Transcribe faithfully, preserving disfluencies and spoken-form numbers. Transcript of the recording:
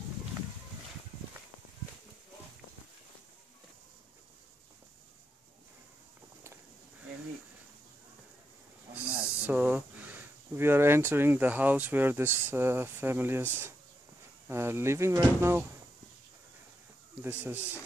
So we are entering the house where this uh, family is uh, living right now. This is.